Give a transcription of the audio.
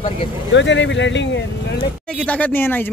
दो जने भी लड़ लेंगे, लड़ने की ताकत नहीं है ना।